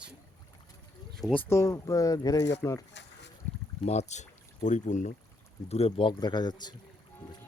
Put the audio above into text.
সমস্ত ঘেরেই আপনার মাছ পরিপূর্ণ। দূরে বক দেখা যাচ্ছে। দেখুন।